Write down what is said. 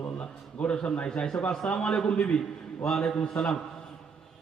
আল্লাহ। ঘরের সামনে আইসা আইসা, আসসালামু আলাইকুম বিবি। ওয়ালাইকুম সালাম।